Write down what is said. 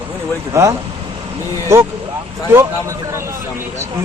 हा? मी तो नामांकित माणूस.